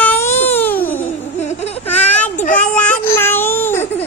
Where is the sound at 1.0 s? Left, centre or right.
Left.